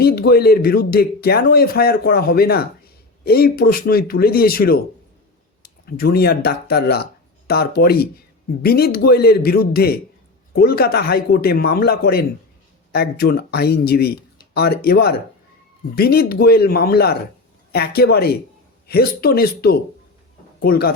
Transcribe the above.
বিনীত গোয়েলের বিরুদ্ধে কেন এফআইআর করা হবে না, এই প্রশ্নই তুলে দিয়েছিল জুনিয়র ডাক্তাররা। তারপরই বিনীত গোয়েলের বিরুদ্ধে কলকাতা হাইকোর্টে মামলা করেন একজন আইনজীবী। আর এবার বিনীত গোয়েল মামলার একেবারে হেস্তনেস্ত কলকাতা।